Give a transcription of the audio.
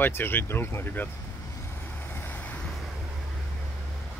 Давайте жить дружно, ребят.